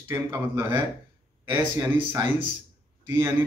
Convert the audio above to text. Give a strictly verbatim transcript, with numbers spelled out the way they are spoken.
Stem का मतलब है एस यानी साइंस, टी यानी।